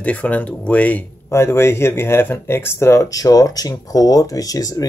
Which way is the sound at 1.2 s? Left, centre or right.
Left.